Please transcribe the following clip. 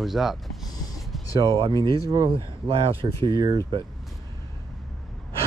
Up. So, I mean, these will last for a few years, but